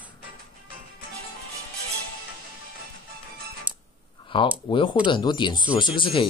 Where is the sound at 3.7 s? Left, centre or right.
Centre.